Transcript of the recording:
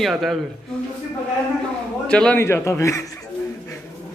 आता है फिर। चला नहीं जाता फिर।